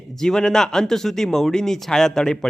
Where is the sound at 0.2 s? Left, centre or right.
Centre.